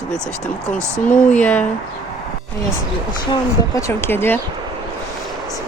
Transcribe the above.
Sobie coś tam konsumuje. A ja sobie usiądę, pociąg jedzie.